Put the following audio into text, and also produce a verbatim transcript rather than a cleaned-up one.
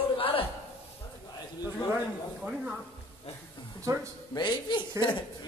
Det var det. Så skal du have en dronning her. En tøs. Maybe.